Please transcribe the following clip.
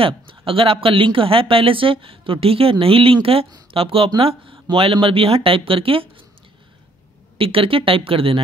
अगर आपका लिंक है पहले से तो ठीक है, नहीं लिंक है तो आपको अपना मोबाइल नंबर भी यहाँ टाइप करके टिक करके टाइप कर देना।